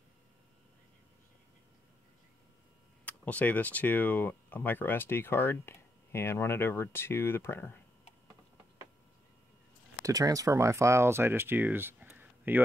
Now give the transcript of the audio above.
We'll save this to a micro SD card and run it over to the printer. To transfer my files, I just use a